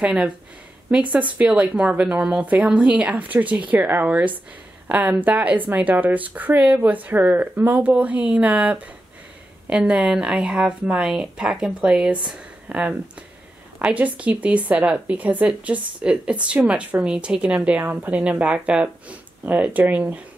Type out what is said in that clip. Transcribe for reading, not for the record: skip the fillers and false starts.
Kind of makes us feel like more of a normal family after daycare hours. That is my daughter's crib with her mobile hanging up. And then I have my pack and plays. I just keep these set up because it's too much for me taking them down, putting them back up during